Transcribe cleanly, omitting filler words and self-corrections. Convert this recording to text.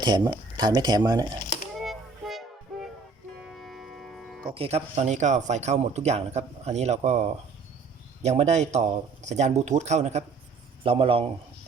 แถมถ่านไม่แถมมานะ โอเคครับ ตอนนี้ก็ไฟเข้าหมดทุกอย่างนะครับ อันนี้เราก็ ยังไม่ได้ต่อสัญญาณบลูทูธเข้านะครับ เรามาลอง